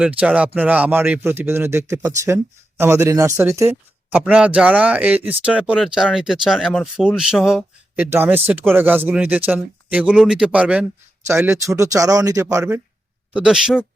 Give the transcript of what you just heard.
চারা আপনারা আমার এই প্রতিবেদনে দেখতে পাচ্ছেন আমাদের এই নার্সারিতে। আপনারা যারা এই স্টার অ্যাপলের চারা নিতে চান, এমন ফুল সহ এই ড্রামে সেট করা গাছগুলো নিতে চান, এগুলোও নিতে পারবেন। চাইলে ছোট চারাও নিতে পারবেন। তো দর্শক,